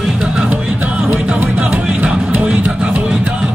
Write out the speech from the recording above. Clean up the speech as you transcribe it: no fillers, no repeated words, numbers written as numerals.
Hoita, hoita, hoita, hoita, hoita, hoita.